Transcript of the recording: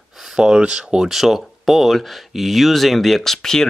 falsehood. So Paul, using the experience